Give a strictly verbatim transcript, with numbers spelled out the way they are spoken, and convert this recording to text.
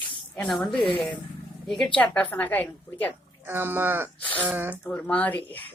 என்னை வந்து இகழ்ச்சியா பேசினாக்கா எனக்கு பிடிக்காது. ஆமா. ஆ. ஒரு மாதிரி.